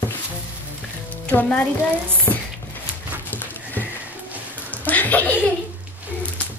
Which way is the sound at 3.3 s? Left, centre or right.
Left.